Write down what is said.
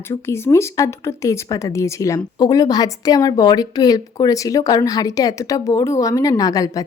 কিশমিশ আর দুটো তেজপাতা দিয়েছিলাম। ওগুলো ভাজতে আমার বর একটু হেল্প করেছিল, কারণ হাঁড়িটা এতটা বড় আমি না নাগাল পাচ্ছি।